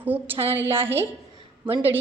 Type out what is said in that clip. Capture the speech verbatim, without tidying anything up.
खूप छान आलेला आहे. मंडळी.